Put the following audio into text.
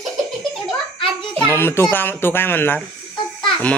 मग तू काय म्हणणार? मग.